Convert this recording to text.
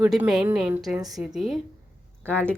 గుడి main entrance ఇది. గాలి.